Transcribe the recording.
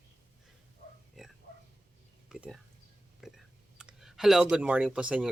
Yan. Pwede na. Pwede na. Hello, good morning po sa inyong.